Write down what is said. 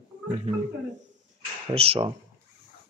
Мгм. Хорошо.